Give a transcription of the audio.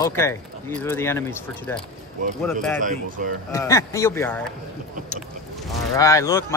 Okay, these are the enemies for today. What a Welcome to the bad beat. table, sir. You'll be all right. All right, look, my.